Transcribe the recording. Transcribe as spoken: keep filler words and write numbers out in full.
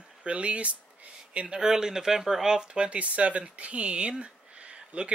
Released in early November of twenty seventeen. Looking